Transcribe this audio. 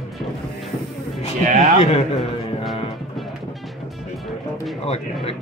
Yeah. Yeah. I like to pick.